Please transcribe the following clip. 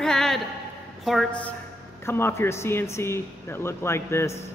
Had parts come off your CNC that look like this?